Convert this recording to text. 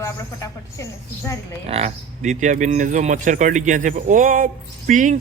આપણે ફટાફટ છે ને સુધારી લઈએ. હા, દિત્યાબેન ને જો મચ્છર કરડી ગયા છે. ઓ પિંક.